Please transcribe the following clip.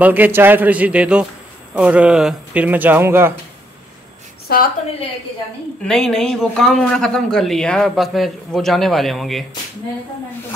बल्कि चाय थोड़ी सी दे दो और फिर मैं जाऊंगा। साथ तो नहीं लेके जानी? नहीं नहीं, वो काम उन्होंने ख़त्म कर लिया है, बस मैं वो जाने वाले होंगे। मैंने कहा।